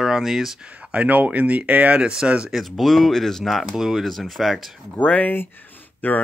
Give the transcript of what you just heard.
On these. I know in the ad it says it's blue. It is not blue. It is in fact gray. There are